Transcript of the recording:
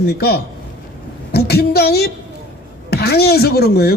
국힘당이 방해해서 그런 거예요.